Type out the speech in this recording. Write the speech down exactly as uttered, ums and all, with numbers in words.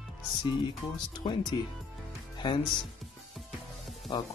C equals twenty. Hence, our